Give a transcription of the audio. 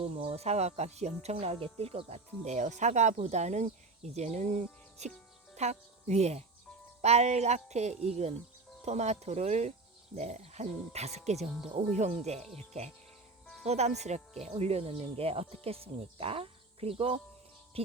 뭐 사과값이 엄청나게 뛸 것 같은데요. 사과보다는 이제는 식탁 위에 빨갛게 익은 토마토를 한 5개 정도 오형제 이렇게 소담스럽게 올려놓는 게 어떻겠습니까? 그리고